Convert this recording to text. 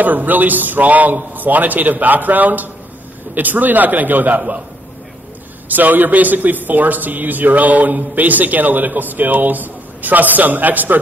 Have a really strong quantitative background, it's really not going to go that well. So you're basically forced to use your own basic analytical skills, trust some expert.